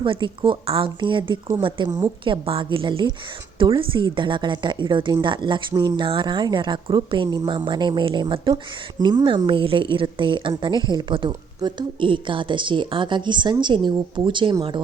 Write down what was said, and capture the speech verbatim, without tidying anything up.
ದಿಕ್ಕು, ಆಗ್ನೇಯ ದಿಕ್ಕು ಮತ್ತು ಮುಖ್ಯ ಬಾಗಿಲಲ್ಲಿ ತುಳಸಿ ದಳಗಳನ್ನು ಇಡೋದ್ರಿಂದ ಲಕ್ಷ್ಮೀ ನಾರಾಯಣರ ಕೃಪೆ ನಿಮ್ಮ ಮನೆ ಮೇಲೆ ಮತ್ತು ನಿಮ್ಮ ಮೇಲೆ ಇರುತ್ತೆ ಅಂತಲೇ ಹೇಳ್ಬೋದು. ಇವತ್ತು ಏಕಾದಶಿ, ಹಾಗಾಗಿ ಸಂಜೆ ನೀವು ಪೂಜೆ ಮಾಡುವ.